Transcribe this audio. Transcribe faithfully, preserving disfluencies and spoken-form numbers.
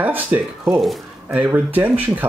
Fantastic pull. A redemption card.